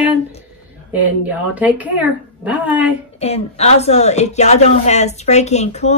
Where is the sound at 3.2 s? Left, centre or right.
Left.